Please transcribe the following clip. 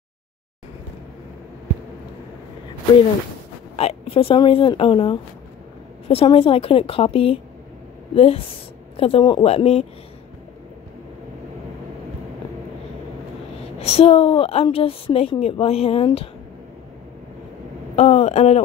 Breathing. For some reason, oh no. For some reason I couldn't copy this because it won't let me. So I'm just making it by hand. Oh, and I don't